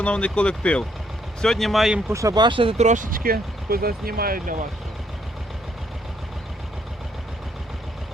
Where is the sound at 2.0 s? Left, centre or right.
Right.